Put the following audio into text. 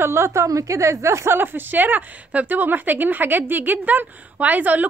الله طقم كده إزاي صاله في الشارع، فبتبقوا محتاجين الحاجات دي جدا. وعايزه أقول لكم.